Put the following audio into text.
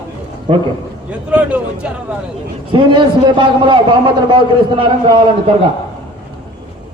Okay, seniors విభాగంలో బహుమతులు బహుకరిస్తున్నారని రావాలండి త్వరగా.